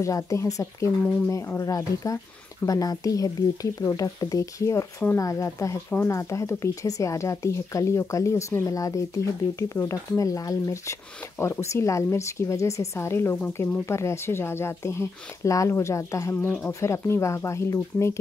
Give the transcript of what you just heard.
जाते हैं सबके मुंह में। और राधिका बनाती है ब्यूटी प्रोडक्ट देखिए, और फ़ोन आ जाता है, फ़ोन आता है तो पीछे से आ जाती है कली, और कली उसमें मिला देती है ब्यूटी प्रोडक्ट में लाल मिर्च, और उसी लाल मिर्च की वजह से सारे लोगों के मुंह पर रैशेज आ जाते हैं, लाल हो जाता है मुंह। और फिर अपनी वाहवाही लूटने के।